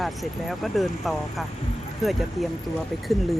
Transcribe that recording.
เสร็จแล้วก็เดินต่อค่ะ เพื่อจะเตรียมตัวไปขึ้นเรือ